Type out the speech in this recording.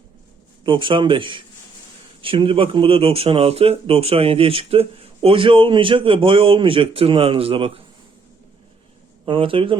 95. Şimdi bakın bu da 96, 97'ye çıktı. Oje olmayacak ve boya olmayacak tırnağınızda bakın. Anlatabildim mi?